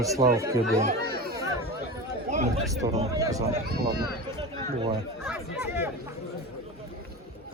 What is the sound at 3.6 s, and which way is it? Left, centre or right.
Speech, right.